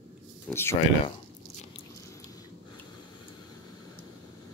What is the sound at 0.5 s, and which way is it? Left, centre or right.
Speech, centre.